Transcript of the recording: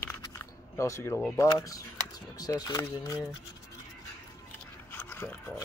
You also get a little box, get some accessories in here. Can't fall.